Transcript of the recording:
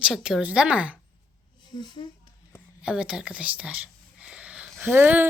Çekiyoruz değil mi? Evet arkadaşlar.